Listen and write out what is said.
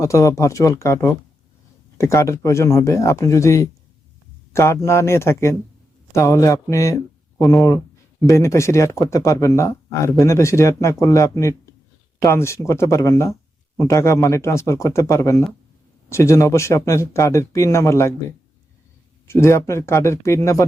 অথবা virtual card হোক, একটা কার্ডের প্রয়োজন হবে। আপনি যদি কার্ড না নিয়ে থাকেন তাহলে আপনি কোনো বেনিফিশিয়ারি অ্যাড করতে পারবেন না, আর বেনিফিশিয়ারি অ্যাড না করলে আপনি ট্রানজেকশন করতে পারবেন না, কোনো টাকা মানি ট্রান্সফার করতে পারবেন না। সেই জন্য অবশ্যই আপনার কার্ডের পিন নাম্বার লাগবে। যদি আপনার কার্ডের পিন নাম্বার